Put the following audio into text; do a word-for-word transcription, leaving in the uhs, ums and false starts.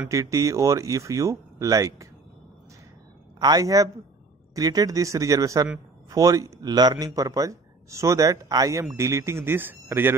Quantity or if you like. I have created this reservation for learning purpose, so that I am deleting this reservation.